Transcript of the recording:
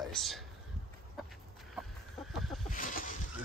Guys.